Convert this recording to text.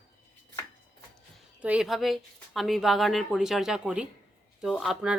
তো এইভাবে আমি বাগানের পরিচর্যা করি। তো আপনারা।